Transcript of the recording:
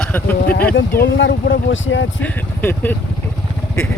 তো একদম দোলনার উপরে বসে আছি।